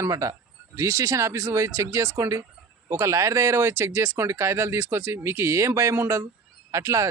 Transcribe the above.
అనమాట. Registration office పోయి check చేసుకోండి, ఒక లాయర్ దగ్గర పోయి చెక్ చేసుకోండి, కాగితాలు తీసుకొచ్చి మీకు ఏం భయం ఉండదు. అట్లా.